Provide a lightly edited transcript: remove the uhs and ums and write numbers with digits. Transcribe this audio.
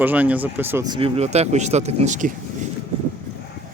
Бажання записуватися в бібліотеку і читати книжки.